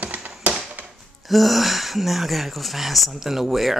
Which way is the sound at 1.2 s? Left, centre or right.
Centre.